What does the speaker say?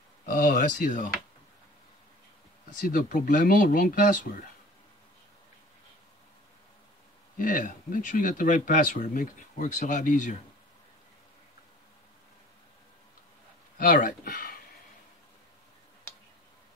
Oh, I see the problemo, wrong password. Yeah, make sure you got the right password. It works a lot easier. All right.